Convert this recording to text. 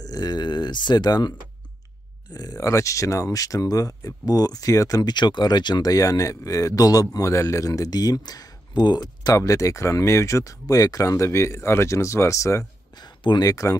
Sedan araç için almıştım bu. Bu Fiat'ın birçok aracında, yani Dolo modellerinde diyeyim, bu tablet ekran mevcut. Bu ekranda bir aracınız varsa bunun ekran